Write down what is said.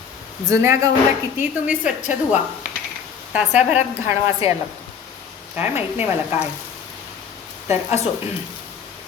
जुन्या गाऊनला कितीही तुम्ही स्वच्छ धुवा, तासाभरात घाणवास यायला लागतो. काय माहीत नाही मला काय, तर असो.